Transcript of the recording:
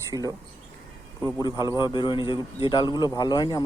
ছিল, পুরোপুরি ভালোভাবে বেরোয়নি। যে ডালগুলো ভালো হয়নি।